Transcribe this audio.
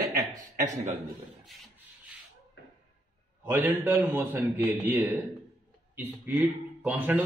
X, x निकाल दीजिए पहले। हॉरिजॉन्टल मोशन के लिए स्पीड कांस्टेंट।